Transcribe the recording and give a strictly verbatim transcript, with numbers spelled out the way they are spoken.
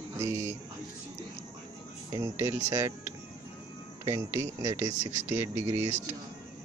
The Intelsat twenty, that is sixty-eight degree east.